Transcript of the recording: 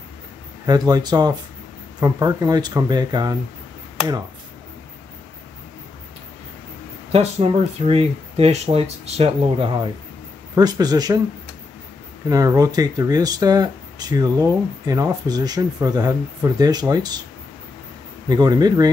Headlights off, front parking lights come back on and off. Test number 3, dash lights set low to high. First position, gonna rotate the rheostat to low and off position for the dash lights. We go to mid-range.